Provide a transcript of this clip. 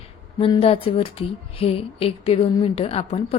मंद आचेवरती हे 1 ते 2 मिनटं आपण.